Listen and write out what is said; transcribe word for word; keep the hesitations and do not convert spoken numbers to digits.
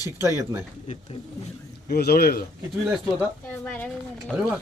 शिकता येत नाही. जवळ. कितवीला आहेस तू आता? बारावी. अरे वा.